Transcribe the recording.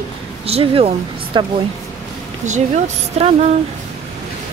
Живем с тобой. Живет страна.